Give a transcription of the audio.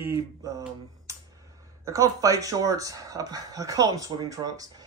They're called fight shorts. I call them swimming trunks.